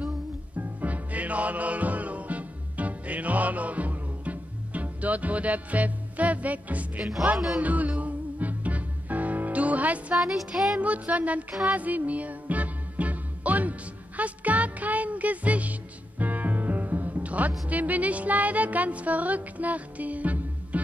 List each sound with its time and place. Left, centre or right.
0.6 s music: right
7.3 s music: centre
7.6 s music: right
10.1 s music: centre
10.8 s child singing: right
11.6 s music: right